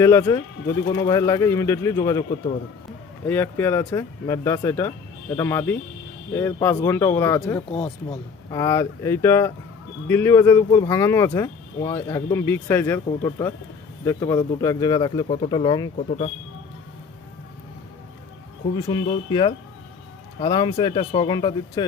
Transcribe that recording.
Sell আছে, যদি কোনো ভাই লাগে ইমিডিয়েটলি যোগাযোগ করতে পারো। এই এক পেয়ার আছে ম্যাড্রাস, এটা এটা মাদি, এর 5 ঘন্টা ওরা আছে। কস্ট বল। আর এইটা দিল্লি বাজারের উপর ভাঙানো আছে, ও একদম বিগ সাইজের কবুতরটা দেখতে পারো। দুটো এক জায়গায় রাখলে কতটা লং, কতটা খুবই সুন্দর পেয়ার। আরামসে এটা 6 ঘন্টা দিচ্ছে।